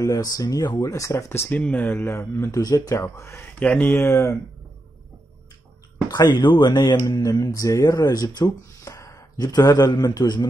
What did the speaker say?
الصينية هو الأسرع في تسليم المنتوجات تاعو. يعني تخيلوا انايا من الجزائر جبتو هذا المنتوج من.